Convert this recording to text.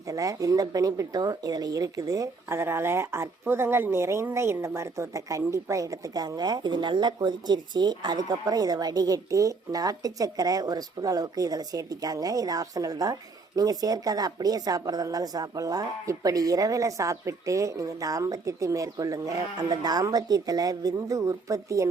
இந்த பெனிஃபிட்டும் இதில் இருக்குது. அதனால் அற்புதங்கள் நிறைந்த இந்த மருத்துவத்தை கண்டிப்பாக எடுத்துக்காங்க. இது நல்லா கொதிச்சிருச்சு. அதுக்கப்புறம் இதை வடிகட்டி நாட்டு சர்க்கரை ஒரு ஸ்பூன் அளவுக்கு இதில் சேர்த்திக்காங்க. இது ஆப்ஷனல் தான். நீங்கள் சேர்க்காத அப்படியே சாப்பிட்றதா இருந்தாலும் சாப்பிட்லாம். இப்படி இரவில் சாப்பிட்டு நீங்கள் தாம்பத்தியத்தை மேற்கொள்ளுங்க. அந்த தாம்பத்தியத்தில் விந்து உற்பத்தி.